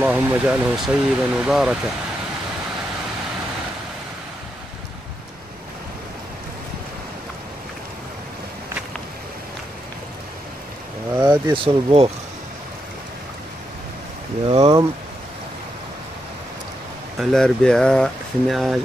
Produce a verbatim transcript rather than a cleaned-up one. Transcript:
اللهم اجعله صيبا مباركا. وادي صلبوخ يوم الأربعاء.